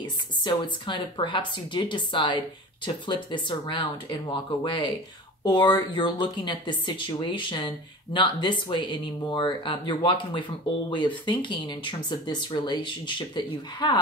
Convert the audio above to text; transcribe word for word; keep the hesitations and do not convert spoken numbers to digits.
So it's kind of perhaps you did decide to flip this around and walk away, or you're looking at this situation not this way anymore. Um, you're walking away from old way of thinking in terms of this relationship that you have.